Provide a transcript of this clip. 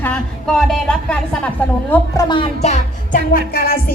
ก็ได้รับการสนับสนุนงบประมาณจากจังหวัดกาฬสินธุ์